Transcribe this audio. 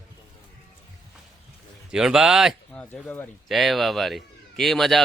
જીવણભાઈ. હા, જય બાબારી. જય બાબારી. કેવી મજા?